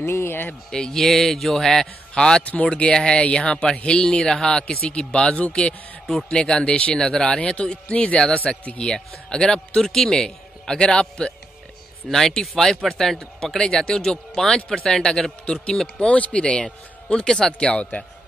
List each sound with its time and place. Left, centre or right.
0.0 s speech: left
0.7 s a man's voice: centre
2.4 s a man's voice: left
12.1 s a man's voice: centre